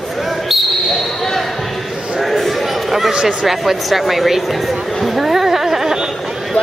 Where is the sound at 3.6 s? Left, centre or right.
Centre.